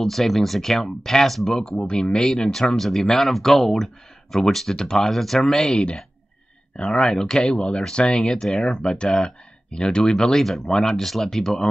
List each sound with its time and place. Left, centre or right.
0.0 s speech: centre
1.7 s speech: left
2.8 s speech: centre
5.7 s speech: left
8.5 s speech: centre
8.8 s speech: left